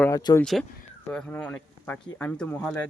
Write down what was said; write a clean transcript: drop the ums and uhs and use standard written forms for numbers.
চলছে, তো এখনও অনেক বাকি। আমি তো মহালয়া।